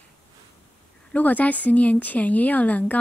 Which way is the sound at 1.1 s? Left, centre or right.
Left.